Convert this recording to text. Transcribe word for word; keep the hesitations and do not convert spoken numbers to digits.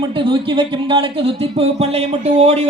மட்டும் தூக்கி வைக்கும் காலுக்கு துத்திப்பு பள்ளையம் மட்டும் ஓடி.